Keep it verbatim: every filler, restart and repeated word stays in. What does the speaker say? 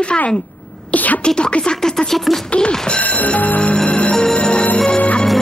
Fallen. Ich hab dir doch gesagt, dass das jetzt nicht geht. Habt ihr